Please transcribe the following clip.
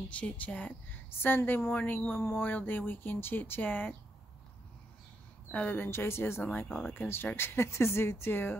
Chit chat. Sunday morning Memorial Day weekend chit chat. Other than Tracey doesn't like all the construction at the zoo too.